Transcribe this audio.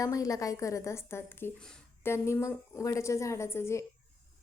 त्या महिला काय करत असतात की त्यांनी मग वडाच्या झाडाचं जे.